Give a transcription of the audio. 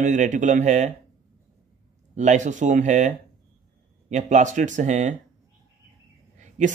Reticulum है, lysosome है या प्लास्टिड्स हैं, ये।